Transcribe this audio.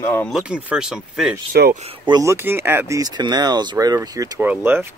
Looking for some fish. So we're looking at these canals right over here to our left.